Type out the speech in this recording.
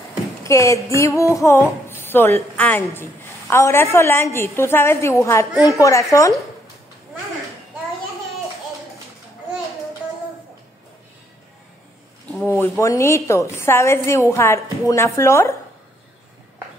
Que dibujó Sol Angie. Ahora, Sol Angie, ¿tú sabes dibujar un corazón? Muy bonito. ¿Sabes dibujar una flor?